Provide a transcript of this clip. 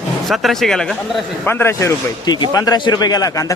1700 गेला का? 1500 रुपये. ठीक आहे, 1500 रुपये गेला कांदा.